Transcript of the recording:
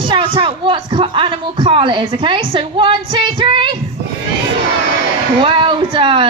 Shout out what animal Carla is, okay? So 1, 2, 3. Well done.